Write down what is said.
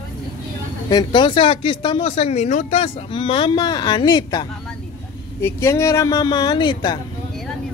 Entonces aquí estamos en Minutas Mama Anita. Mama Anita. ¿Y quién era Mama Anita? Era mi